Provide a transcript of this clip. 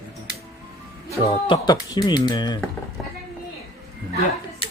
자, 딱딱 힘이 있네.